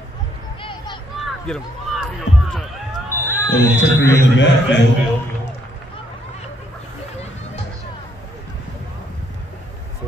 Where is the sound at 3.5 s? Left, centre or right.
Left.